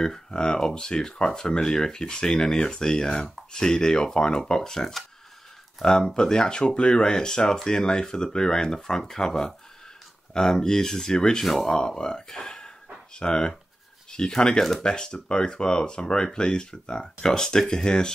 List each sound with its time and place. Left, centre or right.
0.0 s speech: centre